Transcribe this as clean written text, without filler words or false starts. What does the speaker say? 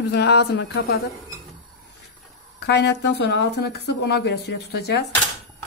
Ağzını kapatıp kaynattıktan sonra altını kısıp ona göre süre tutacağız.